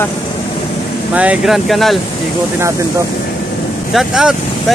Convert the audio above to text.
May Grand Canal. Ikutin natin to. Shout out!